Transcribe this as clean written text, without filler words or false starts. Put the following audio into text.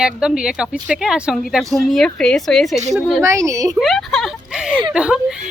একদম direct office থেকে, আর সঙ্গীতা ঘুমিয়ে ফ্রেশ হয়ে সেজে ঘুমাইনি। তো।